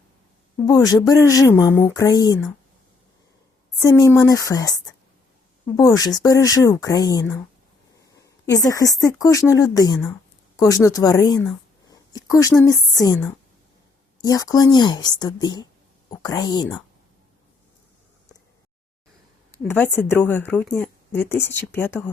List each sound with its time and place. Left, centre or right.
0.6 s a woman's voice: centre
3.8 s a woman's voice: centre
8.2 s a sound: centre
8.7 s a woman's voice: centre
11.9 s a sound: centre
12.6 s a woman's voice: centre
19.5 s a woman's voice: centre